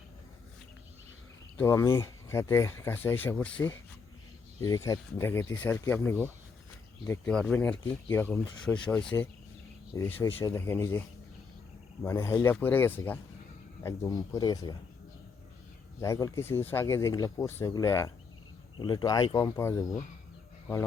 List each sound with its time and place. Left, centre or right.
1.5 s speech: centre
4.9 s speech: centre
9.0 s speech: centre
12.0 s speech: centre
16.0 s speech: centre